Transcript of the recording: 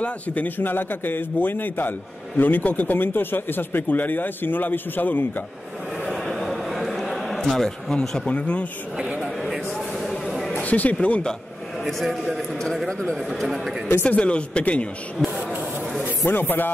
Si tenéis una laca que es buena y tal. Lo único que comento es esas peculiaridades si no la habéis usado nunca. A ver, vamos a ponernos... Perdona, es... Sí, pregunta. ¿Es el de conchones grandes o el de conchones pequeños? Este es de los pequeños. Bueno, para